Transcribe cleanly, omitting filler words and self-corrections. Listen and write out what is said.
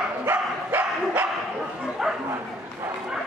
(no speech)